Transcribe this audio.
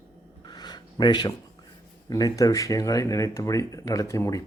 மேஷம், நினைத்த விஷயங்களை நினைத்தபடி நடத்தி.